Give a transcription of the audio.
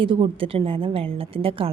ചെയ്ത് കൊടുത്തിട്ടുണ്ടായിരുന്ന വെള്ളത്തിന്റെ കളർ.